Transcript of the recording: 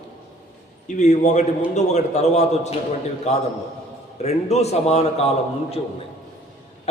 ఇవి ఒకటి ముందు ఒకటి తరువాత వచ్చినటువంటివి కాదమ్మా, రెండూ సమాన కాలం నుంచి ఉన్నాయి.